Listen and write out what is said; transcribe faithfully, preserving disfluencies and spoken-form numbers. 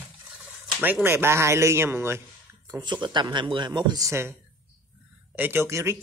Máy con này ba mươi hai ly nha mọi người. Công suất ở tầm hai mươi hai mươi mốt xê xê. Echo Kirit.